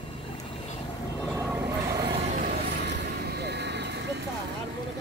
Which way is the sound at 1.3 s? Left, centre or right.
Centre.